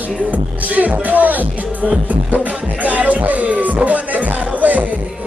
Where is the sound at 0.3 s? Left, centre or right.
Right.